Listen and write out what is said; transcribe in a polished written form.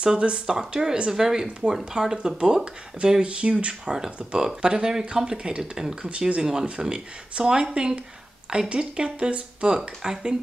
So this doctor is a very important part of the book, a very huge part of the book, but a very complicated and confusing one for me. So I think I did get this book, I think.